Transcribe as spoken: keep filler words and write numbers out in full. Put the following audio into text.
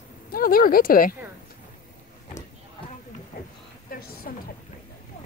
No, they were good today. I don't think there's some type of break.